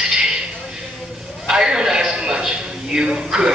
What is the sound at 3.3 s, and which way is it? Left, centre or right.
Speech, centre.